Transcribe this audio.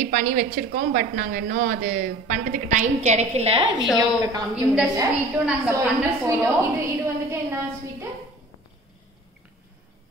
பண்ணி வச்சிருக்கோம். பட் நாங்கள் இன்னும் அது பண்ணுறதுக்கு டைம் கிடைக்கல. வீடியோ காமிக்க இந்த ஸ்வீட்டும் நாங்க பண்ண போறோம். இது வந்துட்டு என்ன ஸ்வீட்டு?